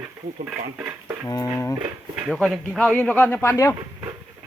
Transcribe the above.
พูดคนปัน เดี๋ยวก่อนจะกินข้าวอิ่มแล้วก่อนจะปันเดียว